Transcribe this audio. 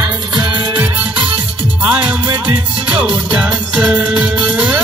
I am a disco dancer.